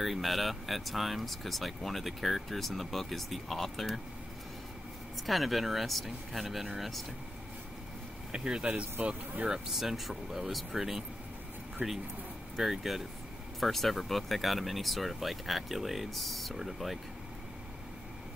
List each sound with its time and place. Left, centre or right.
0.0 s speech: centre
5.1 s speech: centre
8.3 s speech: centre
9.0 s speech: right
9.5 s speech: centre
11.8 s speech: centre
12.5 s speech: centre